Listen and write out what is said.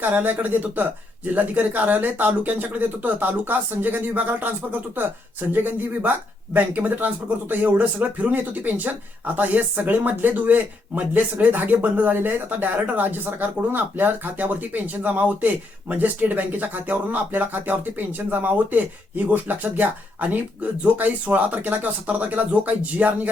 कार्यालयाकडे देत होतं, जिल्हाधिकारी कार्यालय तालुक्यांच्याकडे देत होतं, तालुका संजय गांधी विभागाला ट्रान्सफर करत होतं, संजय गांधी विभाग बँकेमध्ये ट्रान्सफर करत होतं. हे एवढं सगळं फिरून येत होती पेन्शन. आता हे सगळे मधले दुवे, मधले सगळे धागे बंद झालेले आहेत. आता डायरेक्ट राज्य सरकारकडून आपल्या खात्यावरती पेन्शन जमा होते, म्हणजे स्टेट बँकेच्या खात्यावरून आपल्याला खात्यावरती पेन्शन जमा होते. ही गोष्ट लक्षात घ्या. आणि जो काही 16 तारखेला किंवा 17 तारखेला जो काही GR.